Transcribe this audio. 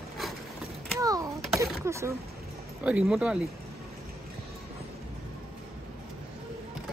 हाँ, चिपकू। और रिमोट वाली।